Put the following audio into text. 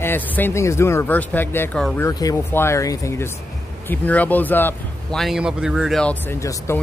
And it's the same thing as doing a reverse pec deck or a rear cable fly or anything. You're just keeping your elbows up, lining them up with your rear delts, and just throwing